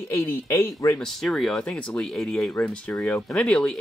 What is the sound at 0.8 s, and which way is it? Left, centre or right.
Speech, left.